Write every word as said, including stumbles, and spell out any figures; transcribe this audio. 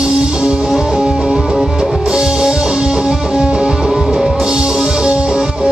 (no speech)